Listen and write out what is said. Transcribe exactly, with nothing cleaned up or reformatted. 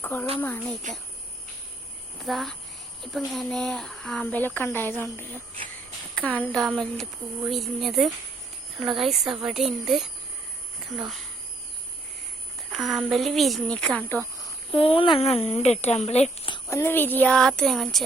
കുളമാണ് ഇത്. ഇതാ ഇപ്പം ഇങ്ങനെ ആമ്പലൊക്കെ ഉണ്ടായതുകൊണ്ട് കണ്ടോ ആമ്പലിന്റെ പൂ വിരിഞ്ഞത് കണ്ടോ ഗൈസ്? അവിടെ ഉണ്ട് കണ്ടോ, ആമ്പല് വിരിഞ്ഞിക്കാണ് കേട്ടോ. മൂന്നെണ്ണം ഉണ്ട് കേട്ടോ ആമ്പല്. ഒന്ന് വിരിയാത്ത ഞാൻ.